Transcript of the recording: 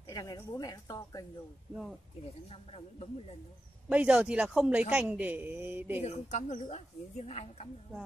Tại đằng này nó bố mẹ nó to cành rồi. Rồi. Thì để tháng 5 bắt đầu mới bấm một lần thôi. Bây giờ thì là không lấy cành để Bây giờ không cắm vào nữa, chỉ riêng hai nó cắm vào.